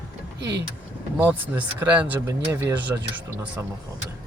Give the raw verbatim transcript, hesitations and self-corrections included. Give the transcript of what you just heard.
I mocny skręt, żeby nie wjeżdżać już tu na samochody.